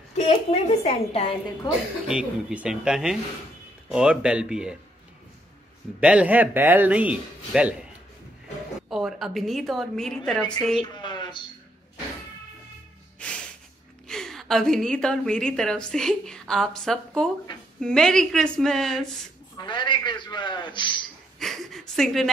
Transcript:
Cake में भी Santa है, देखो। केक में भी सेंटा है और बेल भी है। बेल है, बैल नहीं, बेल है। और अभिनीत और मेरी तरफ से, अभिनीत और मेरी तरफ से आप सबको merry Christmas. Merry Christmas.